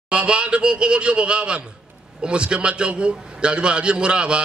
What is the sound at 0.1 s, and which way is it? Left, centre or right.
A man's voice, right.